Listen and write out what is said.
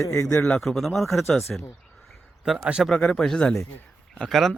1-1.5 लाख रुपये तुम्हाला खर्च असेल. तर अशा प्रकारे पैसे झाले, कारण.